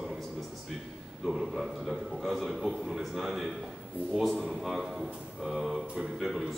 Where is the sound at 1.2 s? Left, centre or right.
Centre.